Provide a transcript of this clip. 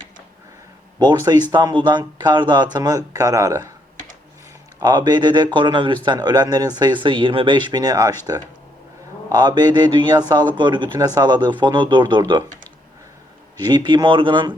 Borsa İstanbul'dan kar dağıtımı kararı. ABD'de koronavirüsten ölenlerin sayısı 25 bini aştı. ABD Dünya Sağlık Örgütü'ne sağladığı fonu durdurdu. JP Morgan'ın